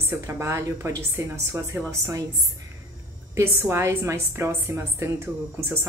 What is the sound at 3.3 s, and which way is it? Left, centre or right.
Speech, right.